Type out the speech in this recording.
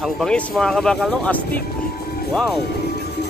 Ang bangis mga kabakal, no? Astig. Wow.